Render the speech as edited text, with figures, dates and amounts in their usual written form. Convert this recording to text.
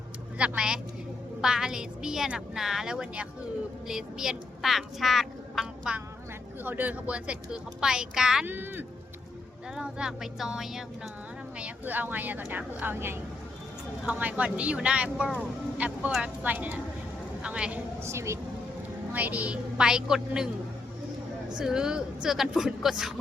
รู้จักไหมบาร์เลสเบี้ยนอะนะแล้ววันเนี้ยคือเลสเบี้ยนต่างชาติคือปังๆทั้งนั้น คือเขาเดินขบวนเสร็จคือเขาไปกัน แล้วเราจะไปจอยอะเนาะทำไงอะคือเอาไงอะตอนเนี้ยคือเอาไง เอาไงก่อนนี่อยู่หน้า Apple อะไรเนี่ยเอาไงชีวิตเอาไงดี ไปกด1ซื้อเสื้อกันฝุ่นกด2